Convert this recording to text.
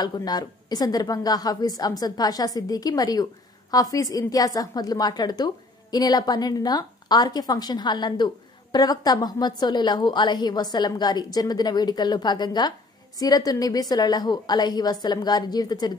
పాల్గొన్నారు. ఈ సందర్భంగా హఫీజ్ అంసద్ భాషా సిద్దికి మరియు హఫీజ్ ఇంతియాజ్ అహ్మద్లు మాట్లాడుతూ ఈ నెల 12న RK function hall నందు ప్రవక్త ముహమ్మద్ సల్లల్లాహు అలైహి వసల్లం గారి జన్మదిన వేడుకల్లో భాగంగా సీరతున్ నబీ సల్లల్లాహు అలైహి వసల్లం గారి జీవిత చరిత్ర.